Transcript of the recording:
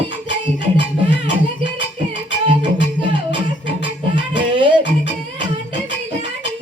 செய்திடுமா அழகருக்கு போதுமுங்க வாசமச்சானே. ஆண்டு விழா.